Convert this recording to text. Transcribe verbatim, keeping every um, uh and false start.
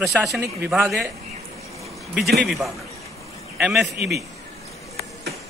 प्रशासनिक विभाग है बिजली विभाग, M S E B.